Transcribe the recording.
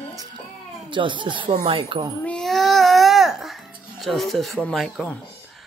Justice for Michael. Justice for Michael.